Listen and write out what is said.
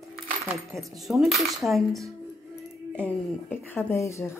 Kijk, het zonnetje schijnt en ik ga bezig.